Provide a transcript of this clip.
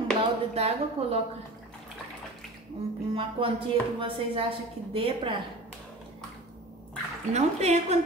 Um balde d'água, coloca uma quantia que vocês acham que dê pra... Não tem a